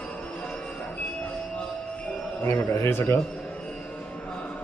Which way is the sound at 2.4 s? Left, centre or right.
Left.